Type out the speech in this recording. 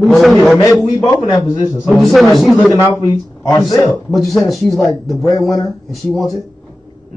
Or maybe we both in that position. So it's like we looking out for ourselves. But you saying that she's like the breadwinner and she wants it?